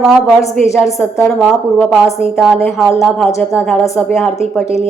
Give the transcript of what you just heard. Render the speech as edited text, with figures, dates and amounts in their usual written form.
વર્ષ 2017માં પૂર્વ પાસ નેતા અને હાલના ભાજપના ધારાસભ્ય હાર્દિક પટેલની.